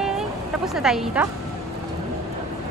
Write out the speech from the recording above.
Tapos na tayo dito?